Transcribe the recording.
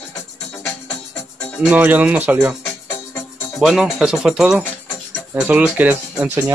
No, ya no nos salió. Bueno, eso fue todo. Solo les quería enseñar.